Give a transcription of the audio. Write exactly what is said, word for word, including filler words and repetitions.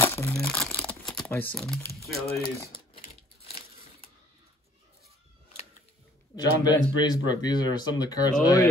My son. Check out these. John Benz Breezebrook. These are some of the cards Oh, I have.